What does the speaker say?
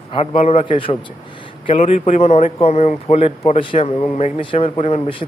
Heart ভালো রাখে এই সবজি। ক্যালোরির পরিমাণ অনেক কম এবং ফোলেট, পটাশিয়াম এবং ম্যাগনেসিয়ামের পরিমাণ বেশি।